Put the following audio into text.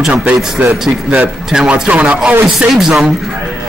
Jump baits that Tanwad's throwing out. Oh, he saves them.